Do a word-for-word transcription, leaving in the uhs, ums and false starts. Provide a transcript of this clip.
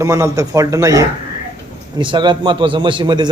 म्हणाल तर फॉल्ट नाही आहे. आणि सगळ्यात महत्त्वाचं, म्हशीमध्ये.